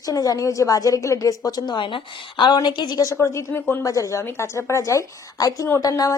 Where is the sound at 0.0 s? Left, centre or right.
Left.